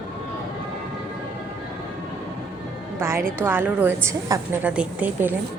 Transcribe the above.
বাইরে তো আলো রয়েছে, আপনারা দেখতেই পেলেন।